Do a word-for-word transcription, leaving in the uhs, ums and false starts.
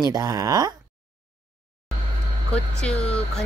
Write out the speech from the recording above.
고추.